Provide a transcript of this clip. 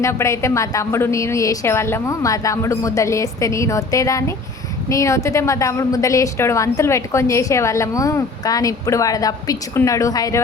చిన్నప్పుడైతే మా తమ్ముడు నేను చేసేవాళ్ళము. మా తమ్ముడు ముద్దలు చేస్తే నేను ఒత్తేదాన్ని, నేను ఒత్తితే మా తమ్ముడు ముద్దలు చేసేటోడు. వంతులు పెట్టుకొని చేసేవాళ్ళము. కానీ ఇప్పుడు వాడు తప్పించుకున్నాడు. హైదరాబాద్.